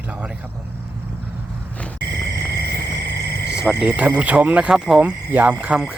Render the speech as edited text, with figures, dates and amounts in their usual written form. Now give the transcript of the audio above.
รอเลยครับผม สวัสดีท่านผู้ชมนะครับผม ยามค่ำ